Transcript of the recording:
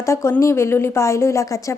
కొన్ని వెల్లుల్లిపాయలు ఇలా కచ్చా.